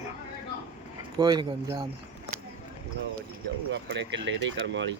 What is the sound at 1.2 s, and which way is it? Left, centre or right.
Speech, centre.